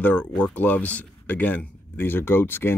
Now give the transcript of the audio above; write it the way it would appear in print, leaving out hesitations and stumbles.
They're work gloves. Again, these are goat skin.